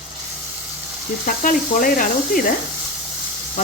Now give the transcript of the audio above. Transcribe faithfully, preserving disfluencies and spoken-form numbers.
இது தக்காளி குழையிற அளவுக்கு இதை.